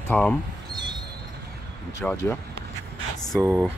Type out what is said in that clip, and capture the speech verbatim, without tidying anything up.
Storm in Georgia. So.